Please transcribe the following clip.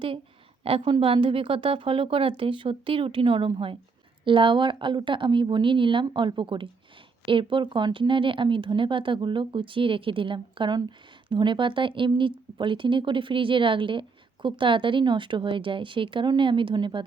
এখন বান্ধবিকতা ফলো করাতে সত্যি রুটি নরম হয়। লাউ আর আলুটা আমি বানিয়ে নিলাম অল্প করে। এরপর কন্টেনারে আমি ধনে পাতাগুলো কুচিয়ে রেখে দিলাম, কারণ ধনে পাতা এমনি পলিথিনে করে ফ্রিজে রাখলে খুব তাড়াতাড়ি নষ্ট হয়ে যায়। সেই কারণে আমি ধনে পাতা।